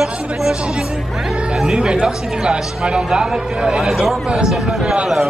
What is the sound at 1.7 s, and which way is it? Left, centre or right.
Speech, centre.